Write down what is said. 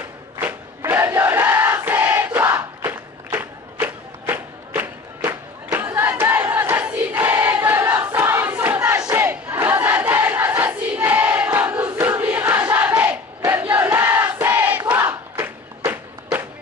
Le violeur, c'est toi. Nos adelphes assassinés, de leur sang ils sont tachés. Nos adelphes assassinés, on ne nous oubliera jamais. Le violeur, c'est toi.